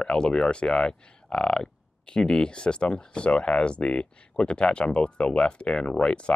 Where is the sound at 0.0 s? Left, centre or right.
Centre.